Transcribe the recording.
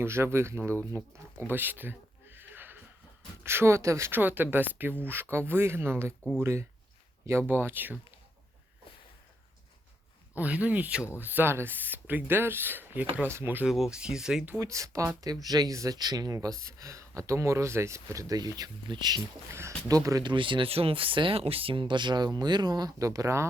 Вже вигнали одну курку, бачите. Що тебе, співушка, вигнали кури, я бачу. Ой, ну нічого, зараз прийдеш, якраз, можливо, всі зайдуть спати, вже і зачиню вас, а то морозець передають вночі. Добре, друзі, на цьому все. Усім бажаю миру, добра.